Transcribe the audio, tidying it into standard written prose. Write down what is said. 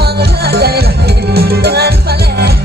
องเธอใจไหล งานมาแล